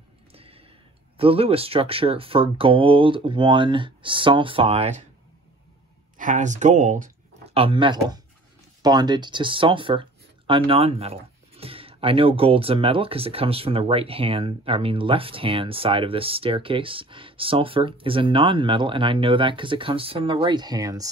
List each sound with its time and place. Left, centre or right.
0.3 s a sound: centre
1.1 s speech: centre
6.1 s speech: right